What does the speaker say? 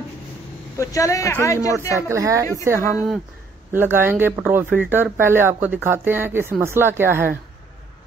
तो चले। अच्छा, ये मोटरसाइकिल है, इसे हम लगाएंगे पेट्रोल फिल्टर। पहले आपको दिखाते हैं कि इस मसला क्या है।